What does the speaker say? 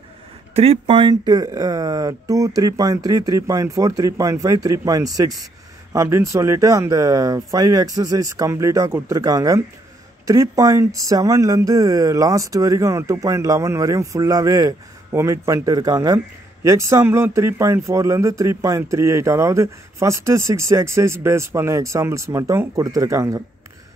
3.2, 3.3, 3.4, 3.5, 3.6 அப்படின்னு சொல்லிட்டு அந்த 5 எக்ஸசைஸ் கம்ப்ளீட்டாக கொடுத்துருக்காங்க. 3.7லேருந்து லாஸ்ட் வரைக்கும் 2.11 வரையும் ஃபுல்லாகவே ஒமிட் பண்ணிட்டு இருக்காங்க. எக்ஸாம்பிளும் 3.4லேருந்து 3.38, அதாவது first 6 exercise base பண்ண எக்ஸாம்பிள்ஸ் மட்டும் கொடுத்துருக்காங்க.